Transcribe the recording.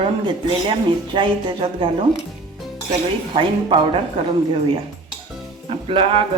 घेतलेल्या मिरच्याही त्याच्यात घालून सगळी फाईन पावडर करून घेऊया. आपला.